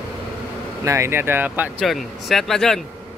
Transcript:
Nah, ini ada Pak John. Sehat Pak John?